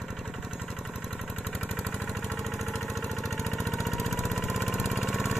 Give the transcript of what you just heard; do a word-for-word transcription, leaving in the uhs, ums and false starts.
(no speech)